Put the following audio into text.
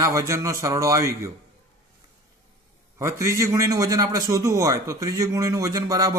વજનનો સરવાળો આવી ગયો. હવે ત્રીજી ગુણીનું વજન આપણે શોધવું હોય તો ત્રીજી ગુણીનું વજન બરાબર.